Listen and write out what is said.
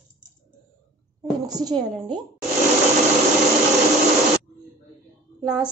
ఇది మిక్సీ చేయాలండి. లాస్ట్.